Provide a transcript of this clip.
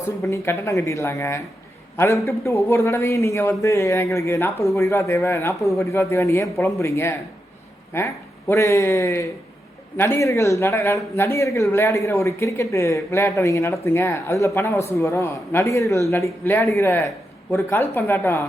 வசூல் பண்ணி கட்டடம் கட்டிடலாங்க. அதை விட்டுவிட்டு ஒவ்வொரு தடவையும் நீங்கள் வந்து எங்களுக்கு 40 கோடி ரூபா தேவை, 40 கோடி ரூபா தேவைன்னு ஏன் புலம்புறீங்க? ஒரு நடிகர்கள் விளையாடுகிற ஒரு கிரிக்கெட்டு விளையாட்டை நீங்கள் நடத்துங்க, அதில் பணம் வசூல் வரும். நடிகர்கள் விளையாடுகிற ஒரு கால்பந்தாட்டம்.